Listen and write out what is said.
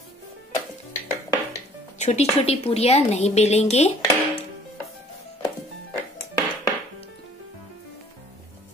छोटी छोटी पूरियां नहीं बेलेंगे।